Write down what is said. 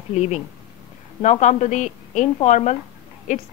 Leaving. Now come to the informal. It's